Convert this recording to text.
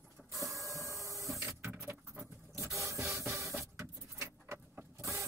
(no speech)